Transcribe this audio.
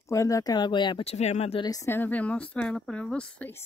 Quando aquela goiaba estiver amadurecendo, eu venho mostrar ela pra vocês.